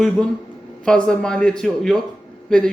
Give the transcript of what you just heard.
Uygun, fazla maliyeti yok ve de.